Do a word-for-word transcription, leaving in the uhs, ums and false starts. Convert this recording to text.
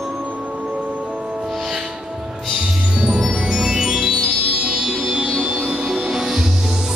(no speech)